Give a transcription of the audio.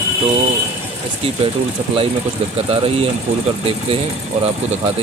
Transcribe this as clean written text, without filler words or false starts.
तो इसकी petrol supply में कुछ दिक्कत आ रही है, हम खोल कर देखते हैं और आपको दिखाते हैं।